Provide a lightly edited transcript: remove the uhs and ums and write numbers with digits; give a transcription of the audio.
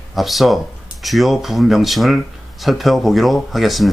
앞서 주요 부분 명칭을 살펴보기로 하겠습니다.